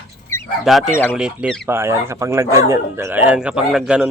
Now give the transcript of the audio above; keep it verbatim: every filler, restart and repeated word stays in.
Dati ang liit-liit pa, ayan, kapag nagganyan, ayan, kapag nagganon.